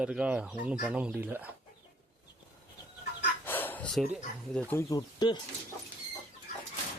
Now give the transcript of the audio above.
இருக்கா, ஒன்றும் பண்ண முடியல. சரி, இதை தூக்கி விட்டு.